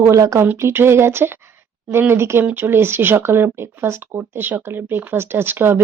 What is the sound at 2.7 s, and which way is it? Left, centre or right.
Speech, right.